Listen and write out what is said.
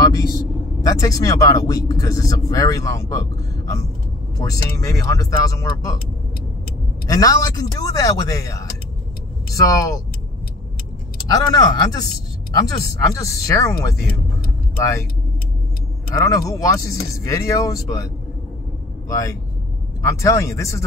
Hobbies. That takes me about a week because it's a very long book. I'm foreseeing maybe 100,000 word book. And now I can do that with AI. So I don't know. I'm just sharing with you. Like, I don't know who watches these videos, but like, I'm telling you, this is the